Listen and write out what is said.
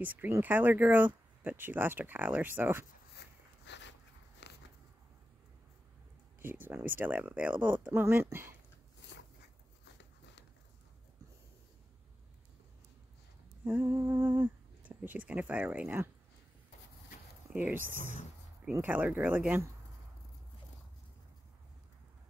She's green collar girl, but she lost her collar, so she's one we still have available at the moment. Sorry, she's kind of far away now. Here's green collar girl again.